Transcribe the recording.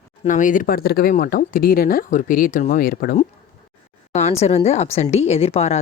நாம் எதிர்பார்த்திருக்கவே மாட்டோம், திடீரென ஒரு பெரிய துன்பம் ஏற்படும். ஆன்சர் வந்து ஆப்ஷன் டி, எதிர்பாராத.